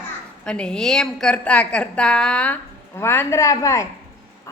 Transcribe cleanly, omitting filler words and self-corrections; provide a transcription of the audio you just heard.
અને એમ કરતા કરતા વાંદરાભાઈ.